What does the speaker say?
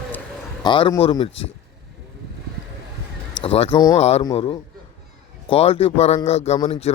ఆరుమూరు మిర్చి రకం ఆరుమూరు. క్వాలిటీ పరంగా గమనించిన.